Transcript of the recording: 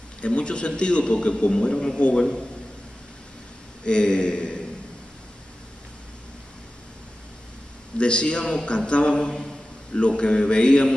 En muchos sentidos, porque como éramos jóvenes, decíamos, cantábamos lo que veíamos.